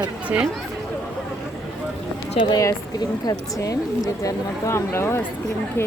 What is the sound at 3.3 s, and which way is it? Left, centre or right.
Speech, left.